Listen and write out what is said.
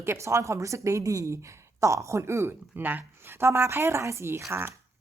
เก็บซ่อนความรู้สึกได้ดีต่อคนอื่นนะ ต่อมาไพ่ราศีค่ะ